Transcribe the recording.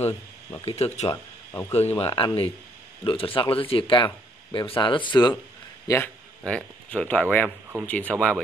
Hơn và kích thước chuẩn bóng khương, nhưng mà ăn thì độ chuẩn xác nó rất chi cao, bem xa rất sướng nhé. Đấy, số điện thoại của em 0963.